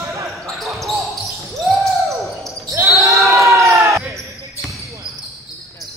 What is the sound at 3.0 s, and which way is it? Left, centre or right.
Basketball bounce, right.